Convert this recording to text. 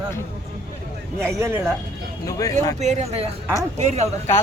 మీ అయ్యలేడా? నువ్వే. ఏమో పేరు వెళ్దయ్యా, పేరు వెళ్దా.